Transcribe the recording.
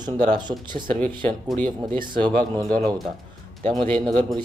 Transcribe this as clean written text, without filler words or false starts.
वसुंधरा स्वच्छ सर्वेक्षण ODFमध्ये सहभाग नोंदवला होता. त्यामध्ये नगर.